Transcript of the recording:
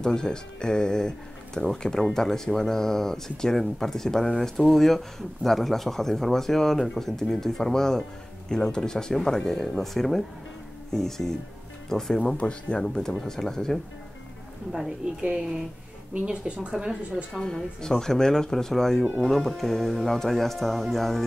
Entonces, tenemos que preguntarles si quieren participar en el estudio, darles las hojas de información, el consentimiento informado y la autorización para que nos firmen. Y si no firman, pues ya nos metemos a hacer la sesión. Vale, y que niños que son gemelos y solo está uno, dices. Son gemelos, pero solo hay uno porque la otra ya está ya.